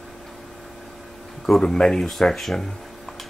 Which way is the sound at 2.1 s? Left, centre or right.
Centre.